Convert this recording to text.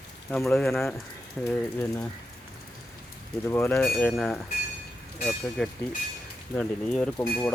നമ്മളിങ്ങനെ പിന്നെ ഇതുപോലെ പിന്നെ ഒക്കെ കെട്ടി ഇത് കണ്ടില്ലേ, ഈ ഒരു കൊമ്പ് ഇവിടെ.